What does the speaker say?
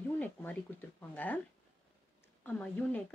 You neck மாதிரி கொடுத்துருப்பாங்க. ஆமாம், you neck.